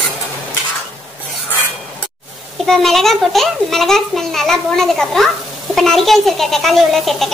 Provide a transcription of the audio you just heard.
இப்போ மிளகாய் போட்டு மிளகாய் ஸ்மெல் நல்லா போனதுக்கப்புறம் இப்போ நறுக்கி வச்சிருக்க தக்காளி உள்ள சேர்த்துக்கலாம்.